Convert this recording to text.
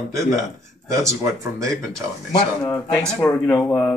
In that. That's what from they've been telling me. So. Thanks for, you know,